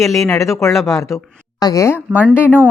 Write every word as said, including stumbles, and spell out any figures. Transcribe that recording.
ನಡೆದುಕೊಳ್ಳಬಾರದು. ಹಾಗೆ ಮಂಡಿ ನೋವು.